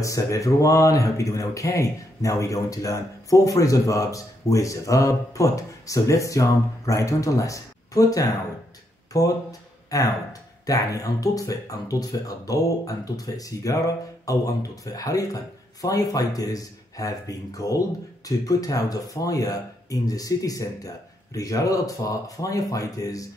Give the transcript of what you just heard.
What's up everyone, I hope you're doing okay. Now we're going to learn four phrasal verbs with the verb put. So let's jump right on the lesson. Put out, put out تعني أن تطفئ، أن تطفئ الضوء، أن تطفئ سيجارة أو أن تطفئ حريقا. Firefighters have been called to put out the fire in the city center. رجال الإطفاء firefighters.